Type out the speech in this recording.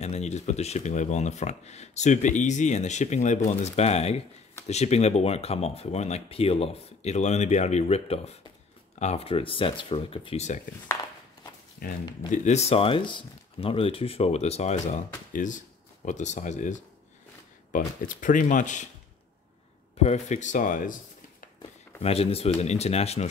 And then you just put the shipping label on the front. Super easy, and the shipping label on this bag, the shipping label won't come off. It won't like peel off. It'll only be able to be ripped off after it sets for like a few seconds. And this size, I'm not really too sure what the size is, but it's pretty much perfect size. Imagine this was an international